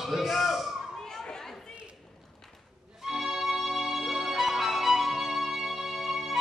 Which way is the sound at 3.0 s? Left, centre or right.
Centre.